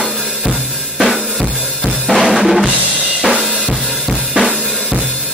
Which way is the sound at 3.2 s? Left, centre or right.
Centre.